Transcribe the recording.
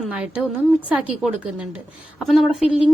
നന്നായിട്ട് ഒന്ന് മിക്സ് ആക്കി കൊടുക്കുന്നുണ്ട്. അപ്പം നമ്മുടെ ഫില്ലിങ്